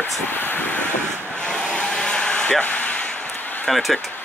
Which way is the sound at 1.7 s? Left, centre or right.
Centre.